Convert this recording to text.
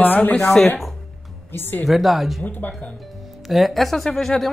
Largo e seco. Né? E seco. Verdade. Muito bacana. Essa cervejaria é